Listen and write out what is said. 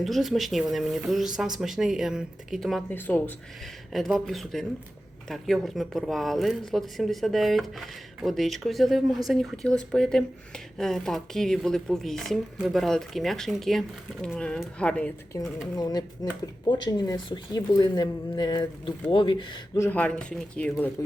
Дуже смачні вони мені, дуже сам смачний такий томатний соус. 2 плюс 1. Так, йогурт ми порвали, злоти 79. Водичку взяли в магазині, хотілося пити. Так, ківі були по 8. Вибирали такі м'якшенькі, гарні, такі, ну, не підпочені, не сухі були, не дубові. Дуже гарні сьогодні ківі були по